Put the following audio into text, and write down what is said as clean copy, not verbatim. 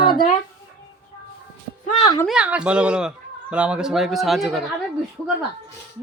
দেখ। হ্যাঁ, আমি বলো বলো বলো, আমাকে সবাই একটু সাহায্য করো। আমি বিশ্বকর্মা।